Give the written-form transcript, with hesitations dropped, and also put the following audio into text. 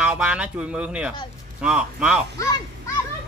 មកបានណាជួយមើលគ្នាមកមក។